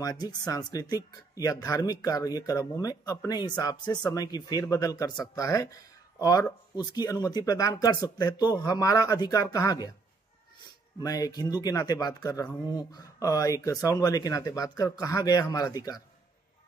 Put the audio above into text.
सामाजिक, सांस्कृतिक या धार्मिक कार्यक्रमों में अपने हिसाब से समय की फेरबदल कर सकता है और उसकी अनुमति प्रदान कर सकता है। तो हमारा अधिकार कहाँ गया? मैं एक हिंदू के नाते बात कर रहा हूँ, एक साउंड वाले के नाते बात कर, कहाँ गया हमारा अधिकार?